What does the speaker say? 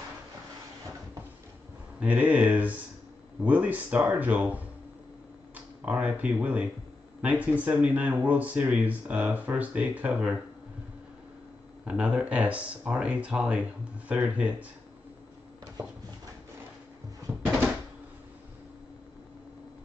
It is Willie Stargell. R.I.P. Willie. 1979 World Series first day cover. Another S. R.A. Tolley, the third hit.